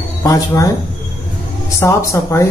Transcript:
पांचवा है साफ सफाई।